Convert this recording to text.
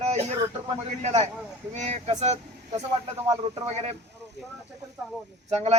ही rotor पण बघितलेला आहे तुम्ही, कसं कसं वाटलं तुम्हाला रोटर वगैरे? चांगला.